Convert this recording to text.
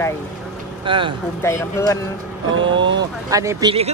เออ ภูมิใจนำเพิ่น โอ้ อันนี้ปีนี้คือ